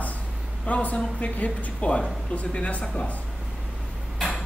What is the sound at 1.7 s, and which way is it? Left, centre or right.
A woman's voice, left.